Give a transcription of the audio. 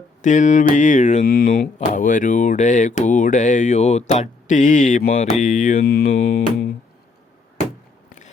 വീഴുന്നു, അവരുടെ കൂടെയോ തട്ടി മറിയുന്നു.